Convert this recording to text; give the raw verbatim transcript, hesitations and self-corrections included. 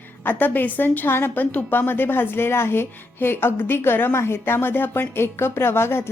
आता बेसन छान आपण तुपामध्ये भाजलेलं आहे, हे अगदी गरम आहे. त्यामध्ये आपण एक कप रवा घातला.